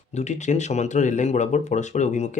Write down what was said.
দুটি ট্রেন সমান্তরাল রেললাইন বরাবর পরস্পরের অভিমুখে।